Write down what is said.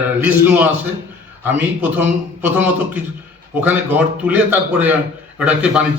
Lease নেওয়া আছে। আমি প্রথমত ওখানে ঘর তুলে তারপরে ওটাকে বাণিজ্য।